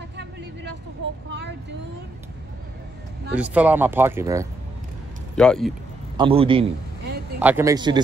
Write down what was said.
I can't believe you lost the whole car, dude. It just fell out of my pocket, man. You all, I'm Houdini. Anything. I can make shit.